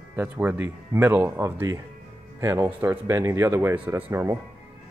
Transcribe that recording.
That's where the middle of the panel starts bending the other way, so that's normal.